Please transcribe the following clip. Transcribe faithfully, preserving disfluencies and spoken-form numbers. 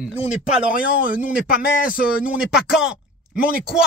Nous, on n'est pas Lorient, nous, on n'est pas Metz, nous, on n'est pas Caen. Mais on est quoi?